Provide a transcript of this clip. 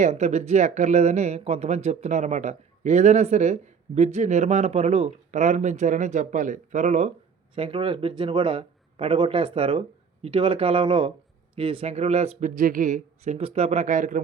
అంత బ్రిడ్జి అక్కర్లేదని కొంతమంది చెప్తున్నారన్నమాట. ఏదైనా సరే బ్రిడ్జి నిర్మాణ పనులు ప్రారంభించారని చెప్పాలి. త్వరలో శంకరవిలాస్ బ్రిడ్జిని కూడా పడగొట్టేస్తారు. ఇటీవల కాలంలో ఈ శంకరవిలాస్ బ్రిడ్జికి శంకుస్థాపన కార్యక్రమం.